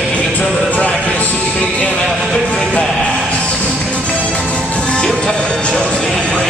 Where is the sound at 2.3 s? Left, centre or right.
Centre.